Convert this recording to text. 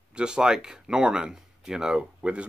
Just like Norman, you know, with his